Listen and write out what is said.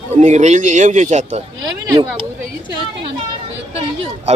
నీకు రొయ్యలు ఏమి చేసేస్తావు? ఏమి బాబు, రొయ్యలు చేస్తాను.